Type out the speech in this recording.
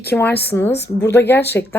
Ki varsınız. Burada gerçekten.